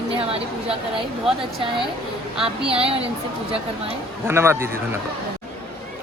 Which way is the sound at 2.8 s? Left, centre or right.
Centre.